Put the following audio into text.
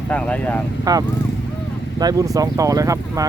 สร้างหลายอย่าง ครับ ได้บุญสองต่อเลยครับมา